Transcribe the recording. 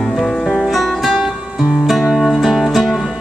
(no speech)